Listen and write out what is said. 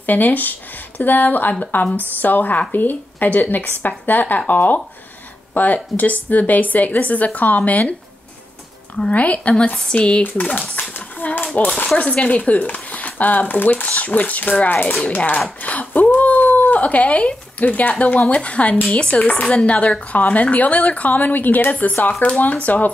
Finish to them. I'm so happy. I didn't expect that at all. But just the basic, this is a common. All right, and let's see who else we have. Well, of course it's gonna be Pooh. Which variety we have. Ooh, okay. We've got the one with honey. So this is another common. The only other common we can get is the soccer one. So hopefully